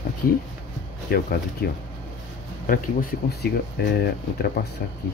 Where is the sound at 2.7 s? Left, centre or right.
Left.